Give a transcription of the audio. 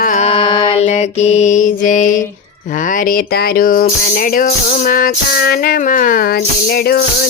લાલ કી જય. હારે તારું મનડું મકાનમાં, દિલડું.